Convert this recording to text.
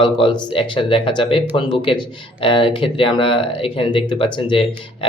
কলস একসাথে দেখা যাবে। ফোন বুকের ক্ষেত্রে আমরা এখানে দেখতে পাচ্ছেন যে